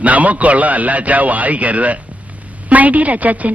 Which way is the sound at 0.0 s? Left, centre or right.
Right.